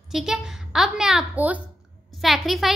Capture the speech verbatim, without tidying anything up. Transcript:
ठीक है, अब मैं आपको सैक्रिफाइस।